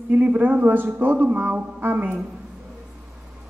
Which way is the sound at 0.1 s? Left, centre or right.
Right.